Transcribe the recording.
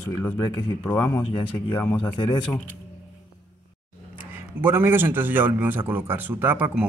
Subir los breques y probamos, ya enseguida vamos a hacer eso. Bueno amigos, entonces ya volvimos a colocar su tapa. Como